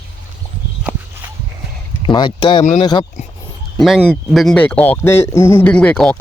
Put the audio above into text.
มาอีกแต้มแล้วนะครับ แม่งดึงเบรกออกได้ดึงเบรกออก